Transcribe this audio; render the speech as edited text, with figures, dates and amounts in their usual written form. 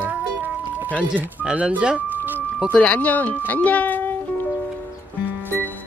앉아? 안 앉아? 복돌이 안녕. 안녕.